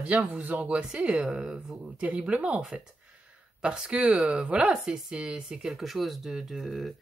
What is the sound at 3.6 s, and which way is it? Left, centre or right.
Speech, centre.